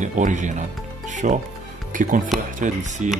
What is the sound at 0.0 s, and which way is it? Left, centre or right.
Speech, right.